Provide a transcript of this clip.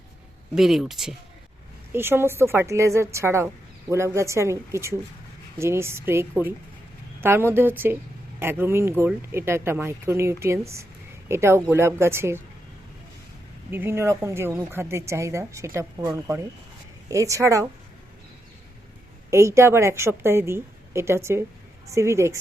বেড়ে উঠছে। এই সমস্ত ফার্টিলাইজার ছাড়াও গোলাপ গাছে আমি কিছু জিনিস স্প্রে করি। তার মধ্যে হচ্ছে অ্যাগ্রোমিন গোল্ড, এটা একটা মাইক্রোনিউট্রিয়েন্টস, এটাও গোলাপ গাছের বিভিন্ন রকম যে অনুখাদ্যের চাহিদা সেটা পূরণ করে। এছাড়াও এইটা আবার এক সপ্তাহে দিই, এটা হচ্ছে সিভিডেক্স।